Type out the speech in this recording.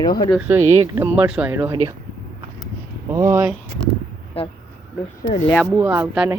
હે દોસ્તો, એક નંબર સોયરો હે. હોય દોસ્તો, લેબુ આવતા નહીં.